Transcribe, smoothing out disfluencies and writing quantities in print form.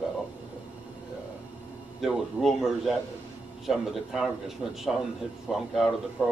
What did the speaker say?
There was rumors that some of the congressman's son had flunked out of the